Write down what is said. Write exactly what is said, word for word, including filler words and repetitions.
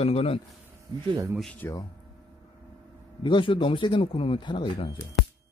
거는 유저 잘못이죠. LigaSure 너무 세게 놓고 놓으면 탄화가 일어나죠.